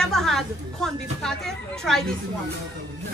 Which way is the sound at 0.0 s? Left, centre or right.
Centre.